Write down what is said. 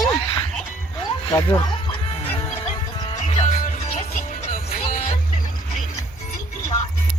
Kajol.